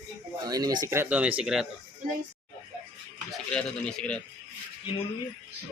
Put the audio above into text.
Oh, ini may sikreto, may sikreto. May sikreto to, may sikreto. Kinulo ya.